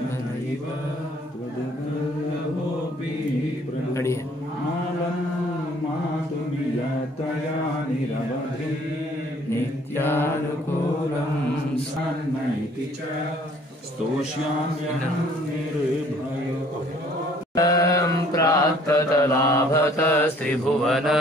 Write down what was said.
नैव त्वद्वल्लभोऽपि प्रभो मालं मातुमियतया निरवधि नित्यानुकूलं सन्नैति च स्तोष्याम्यहं निर्भयो। प्राप्तलाभतस्त्रिभुवन।